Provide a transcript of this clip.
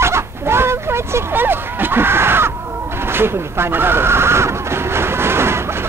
No, the poor chicken. See if we can find another one.